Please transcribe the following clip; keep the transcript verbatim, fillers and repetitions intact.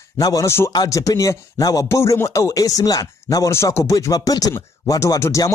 Na wɔn nso agye panneɛ na wabɔ wura mu ɛwɔ A C Milan na wɔn nso akɔbɔ adwuma pentim wado wado deɛ.